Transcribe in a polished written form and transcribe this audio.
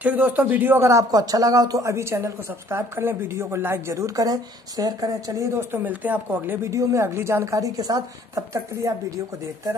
ठीक दोस्तों, वीडियो अगर आपको अच्छा लगा हो तो अभी चैनल को सब्सक्राइब कर लें, वीडियो को लाइक जरूर करें, शेयर करें। चलिए दोस्तों, मिलते हैं आपको अगले वीडियो में अगली जानकारी के साथ। तब तक के लिए आप वीडियो को देखते रहें।